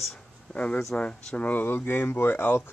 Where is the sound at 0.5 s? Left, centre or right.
Left.